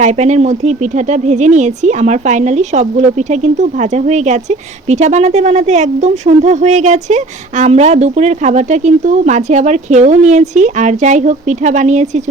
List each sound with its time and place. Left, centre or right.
0.0 s speech: right